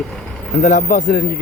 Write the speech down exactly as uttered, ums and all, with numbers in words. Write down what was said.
എന്തായാലും അബ്ബാസിൽ എനിക്ക്.